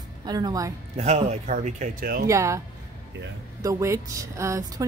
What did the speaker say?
I don't know why. No, like Harvey Keitel? Yeah. Yeah. The Witch, it's